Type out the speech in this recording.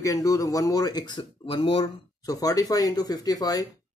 You can do the one more. So 45 into 55.